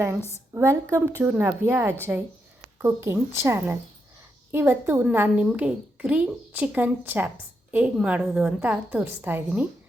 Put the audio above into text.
Friends, welcome to Navya Ajay cooking channel. ಇವತ್ತು ನಾನು ನಿಮಗೆ green chicken chops ಹೇಗೆ ಮಾಡೋದು ಅಂತ ತೋರಿಸ್ತಾ ಇದ್ದೀನಿ.